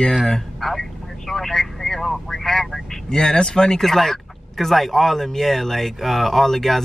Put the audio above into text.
Yeah. I'm sure they still remember. Yeah, that's funny, cause like all them, yeah, like all the guys.